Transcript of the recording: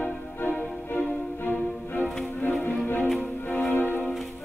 (no speech)